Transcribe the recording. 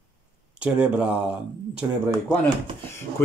Celebra icoană cu